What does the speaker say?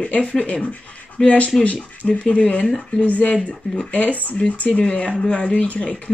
Le F, le M, le H, le G, le P, le N, le Z, le S, le T, le R, le A, le Y,